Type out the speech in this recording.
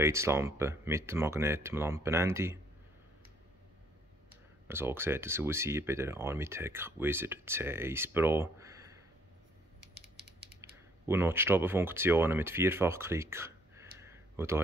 Heizlampe mit dem Magnet am Lampenende. So sieht es aus hier bei der Armytek Wizard C1 Pro. Und noch die Stoppfunktionen mit Vierfachklick. Und hier